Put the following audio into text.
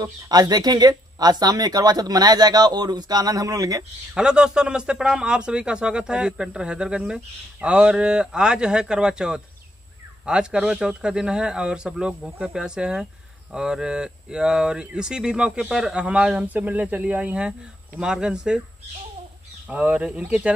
आज देखेंगे, आज शाम में करवा चौथ मनाया जाएगा और उसका आनंद हम लोग लेंगे। हेलो दोस्तों, नमस्ते, प्रणाम, आप सभी का स्वागत है अजीत पेंटर हैदरगंज में। और आज है करवा चौथ, आज करवा चौथ का दिन है और सब लोग भूखे प्यासे हैं। और इसी भी मौके पर हम आज हमसे मिलने चली आई हैं कुमारगंज से। और इनके चैनल।